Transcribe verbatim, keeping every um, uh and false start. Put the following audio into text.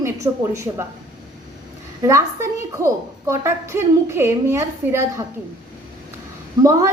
Metro পরিষেবা। রাস্তা নিয়ে ক্ষোভ, কটাক্ষের মুখে মেয়র ফিরহাদ হাকিম। মহা।